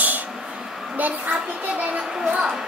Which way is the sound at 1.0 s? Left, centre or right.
Right.